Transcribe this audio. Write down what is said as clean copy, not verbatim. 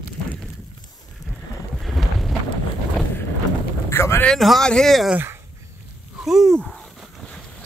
Coming in hot here. Whew.